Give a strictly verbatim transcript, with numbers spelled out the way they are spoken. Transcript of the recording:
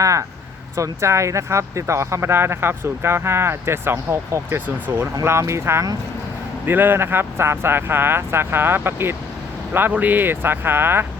สนใจนะครับติดต่อเข้ามาได้นะครับ ศูนย์ เก้า ห้า เจ็ด สอง หก หก เจ็ด ศูนย์ ศูนย์ ของเรามีทั้ง dealer นะครับ สาม สาขา สาขาปากเกร็ด ราชบุรี สาขา